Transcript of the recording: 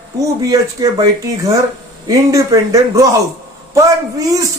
2 BHK बैठी घर, independent row house, पण 20.